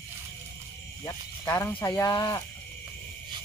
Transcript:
Ya, sekarang saya.